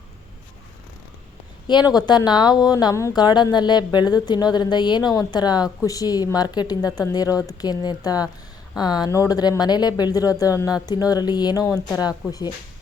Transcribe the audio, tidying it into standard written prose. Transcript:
ಏನು ಗೊತ್ತಾ, ನಾವು ನಮ್ಮ ಗಾರ್ಡನ್ನಲ್ಲೇ ಬೆಳೆದು ತಿನ್ನೋದ್ರಿಂದ ಏನೋ ಒಂಥರ ಖುಷಿ. ಮಾರ್ಕೆಟಿಂದ ತಂದಿರೋದಕ್ಕಿಂತ ನೋಡಿದ್ರೆ ಮನೇಲೇ ಬೆಳೆದಿರೋದನ್ನು ತಿನ್ನೋದ್ರಲ್ಲಿ ಏನೋ ಒಂಥರ ಖುಷಿ.